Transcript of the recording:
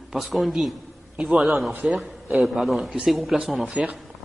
Parce qu'on dit, ils vont aller en enfer, pardon, que ces groupes-là sont en enfer.